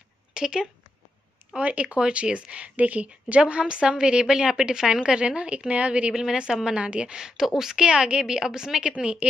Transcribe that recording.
ठीक है। और एक और चीज़ देखिए, जब हम सम वेरिएबल यहाँ पे डिफाइन कर रहे हैं ना, एक नया वेरिएबल मैंने सम बना दिया, तो उसके आगे भी अब उसमें कितनी,